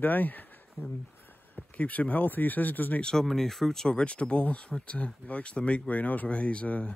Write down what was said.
Day and keeps him healthy. He says he doesn't eat so many fruits or vegetables, but he likes the meat where he knows where he's